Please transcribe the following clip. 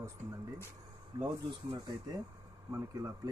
వస్తుందండి. బ్లౌజ్ చూసుకున్నట్టయితే మనకి ఇలా.